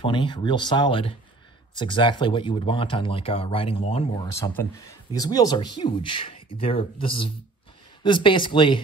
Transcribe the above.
20, real solid. It's exactly what you would want on like a riding lawnmower or something. These wheels are huge. This is basically